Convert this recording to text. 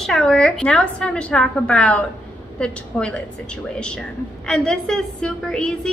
Shower. Now it's time to talk about the toilet situation. And this is super easy.